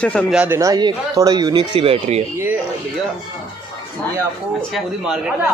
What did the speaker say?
से समझा देना, ये थोड़ा यूनिक सी बैटरी है। ये भैया, ये आपको पूरी मार्केट में।